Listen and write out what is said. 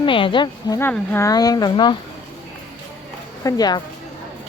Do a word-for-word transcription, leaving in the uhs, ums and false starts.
แม่จักให้นำหาหยังดอกเนาะ เพิ่นอยาก